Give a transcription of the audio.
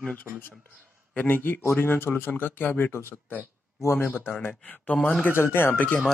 Solution, यानी कि original solution का क्या वेट हो सकता है वो हमें बताना है। तो हम मान के चलते हैं यहाँ पे कि हमारा।